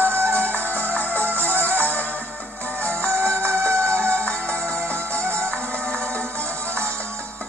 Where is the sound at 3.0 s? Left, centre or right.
Right.